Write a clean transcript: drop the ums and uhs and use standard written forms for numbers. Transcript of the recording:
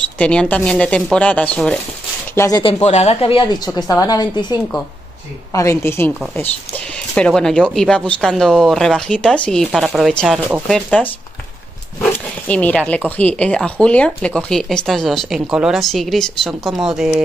Tenían también de temporada sobre... Las de temporada que había dicho que estaban a 25. Sí. A 25, eso. Pero bueno, yo iba buscando rebajitas y para aprovechar ofertas. Y mirar, le cogí a Julia, le cogí estas dos en color así gris, son como de